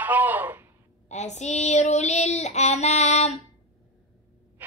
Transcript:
حر. أسير للأمام.